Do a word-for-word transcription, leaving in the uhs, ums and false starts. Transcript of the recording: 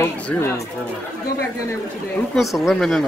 Zero for? Go back down there with your dad. Who puts a lemon in a